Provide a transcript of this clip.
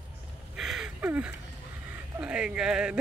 Oh my God.